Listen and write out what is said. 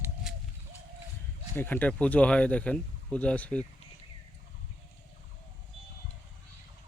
এখানটায় পুজো হয় দেখেন, পূজা।